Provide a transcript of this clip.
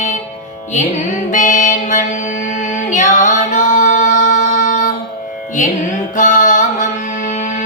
என்பேன் மண் யானோ என் காமம்.